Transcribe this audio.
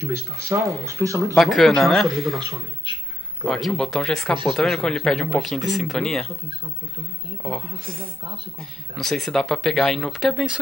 De meditação, os pensamentos vão continuar Bacana, né? surgindo na sua mente. Ó, aqui o botão já escapou. Tá vendo quando ele perde um pouquinho de sintonia? Ó. Não sei se dá pra pegar aí no... Porque é bem